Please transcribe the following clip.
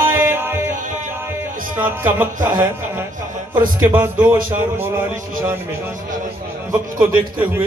इस नात का मक्ता है और उसके बाद दो अशार मौला अली की शान में, वक्त को देखते हुए।